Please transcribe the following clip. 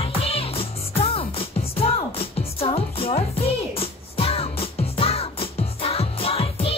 Stomp, stomp, stomp your feet. Stomp, stomp, stomp your feet.